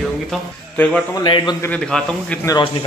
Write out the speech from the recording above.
होंगी। तो एक बार तो मैं लाइट बंद करके दिखाता हूँ कितने रोशनी।